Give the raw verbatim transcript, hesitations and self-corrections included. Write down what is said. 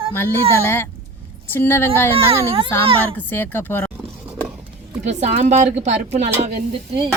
மல்லித்தழை, சின்ன வெங்காயம் தாங்க இன்றைக்கி சாம்பாருக்கு சேர்க்க போகிறோம். இப்போ சாம்பாருக்கு பருப்பு நல்லா வெந்துட்டு.